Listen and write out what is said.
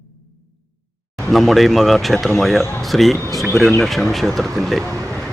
നമ്മുടെ മഹാക്ഷേത്രമായ ശ്രീ സുബ്രഹ്മണ്യ സ്വാമി ക്ഷേത്രത്തിന്റെ